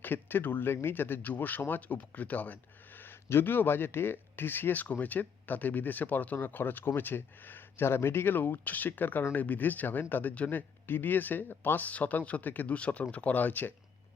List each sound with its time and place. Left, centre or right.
0.0 s speech: left